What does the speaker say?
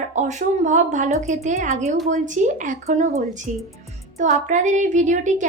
অসম্ভব ভালো খেতে, আগেও বলছি এখনও বলছি। তো আপনাদের এই ভিডিওটি